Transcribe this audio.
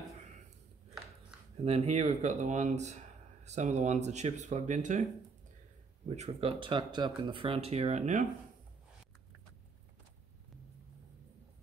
And then here we've got some of the ones the chip's plugged into, which we've got tucked up in the front here right now.